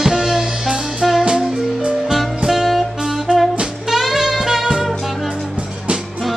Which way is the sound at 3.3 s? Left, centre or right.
Right.